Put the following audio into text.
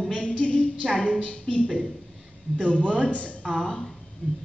Mentally challenged people. The words are